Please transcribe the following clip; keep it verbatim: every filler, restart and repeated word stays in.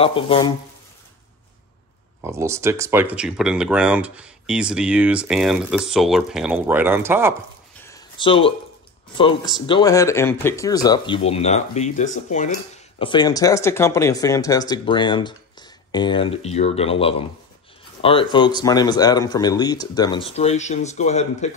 Of them. I have a little stick spike that you can put in the ground, easy to use, and the solar panel right on top. So folks, go ahead and pick yours up. You will not be disappointed. A fantastic company, a fantastic brand, and you're gonna love them. All right, folks, my name is Adam from Elite Demonstrations. Go ahead and pick